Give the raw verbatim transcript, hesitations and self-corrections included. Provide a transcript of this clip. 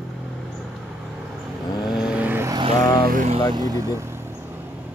Ini kawin lagi di.